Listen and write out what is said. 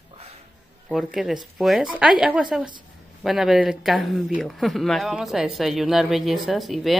Porque después... ¡Ay, aguas, aguas! Van a ver el cambio mágico. Ya vamos a desayunar, bellezas, y vean.